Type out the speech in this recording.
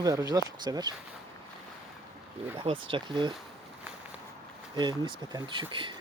Ve arıcılar çok sever. Böyle hava sıcaklığı nispeten düşük.